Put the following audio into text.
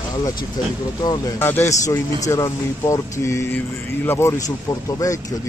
Alla città di Crotone. Adesso inizieranno i lavori sul Porto Vecchio.